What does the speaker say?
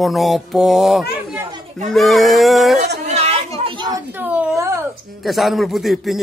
Nopo? Le. Kesan mlebu TV.